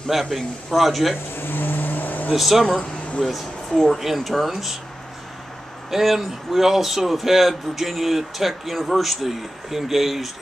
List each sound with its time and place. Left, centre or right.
0.1 s a man's voice: centre
1.3 s vehicle: left
2.3 s a man's voice: centre
5.9 s a man's voice: centre